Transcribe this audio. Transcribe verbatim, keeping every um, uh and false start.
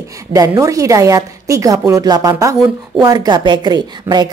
Dan Nur Hidayat, tiga puluh delapan tahun, warga Bekri. Mereka